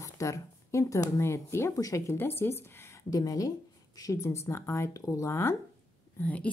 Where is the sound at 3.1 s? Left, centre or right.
Left.